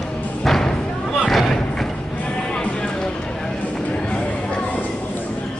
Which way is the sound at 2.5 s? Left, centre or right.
Centre.